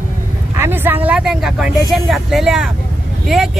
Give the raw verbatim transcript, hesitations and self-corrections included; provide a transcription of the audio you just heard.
आमी सांगला तांकां, कंडिशन घातलेले आहा. एक.